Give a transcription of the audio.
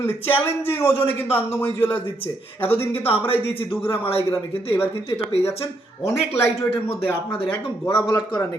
Challenging ওজনে কিন্তু আনন্দময়ী jewellers দিচ্ছে। এতদিন কিন্তু আমরাই দিয়েছি 2 গ্রাম 2.5 গ্রামে, কিন্তু এবার কিন্তু এটা পেয়ে যাচ্ছেন অনেক লাইট ওয়েটের মধ্যে, আপনাদের একদম গড়া ভলাট করা।